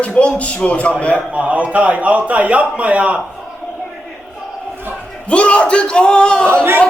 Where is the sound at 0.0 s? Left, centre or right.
Left.